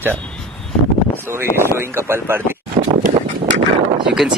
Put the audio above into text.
So he is showing couple Pardi. You can see.